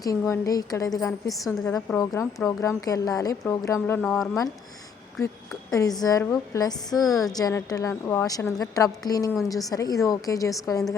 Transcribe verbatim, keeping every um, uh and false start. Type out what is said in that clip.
ఇంగోండి, ఇక్కడ ఇది కనిపిస్తుంది కదా ప్రోగ్రామ్. ప్రోగ్రామ్కి వెళ్ళాలి. ప్రోగ్రాంలో normal, quick reserve plus gentle wash అని ఉంది. టబ్ క్లీనింగ్ ఉంది చూసారా, ఇది ఓకే చేసుకోవాలి. ఎందుకంటే.